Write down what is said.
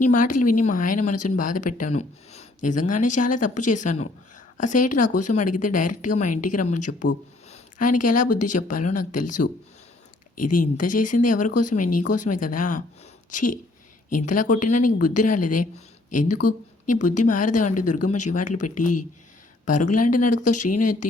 నీ మాటలు విని మా ఆయన మనసును బాధ పెట్టాను. నిజంగానే చాలా తప్పు చేశాను. ఆ సేటు నా కోసం అడిగితే డైరెక్ట్గా మా ఇంటికి రమ్మని చెప్పు. ఆయనకి ఎలా బుద్ధి చెప్పాలో నాకు తెలుసు. ఇది ఇంత చేసింది ఎవరి కోసమే? నీ కోసమే కదా. ఛీ, ఇంతలా కొట్టినా నీకు బుద్ధి రాలేదే. ఎందుకు నీ బుద్ధి మారదు అంటూ దుర్గమ్మ చివాట్లు పెట్టి పరుగులాంటి నడుకుతో శ్రీను ఎత్తి.